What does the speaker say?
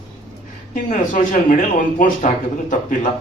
ಇನ್ನು ಸೋಷಿಯಲ್ ಮೀಡಿಯಲ್ಲಿ ಒಂದು ಪೋಸ್ಟ್ ಹಾಕಿದ್ರೆ ತಪ್ಪಿಲ್ಲ.